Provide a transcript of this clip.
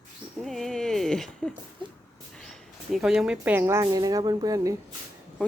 นี่ นี่เขายังไม่แปลงร่างเลยนะคะเพื่อนๆนี่เขา